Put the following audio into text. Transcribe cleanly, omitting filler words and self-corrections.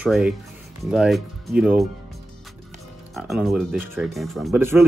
Tray, like, you know, I don't know where the dish tray came from, but it's really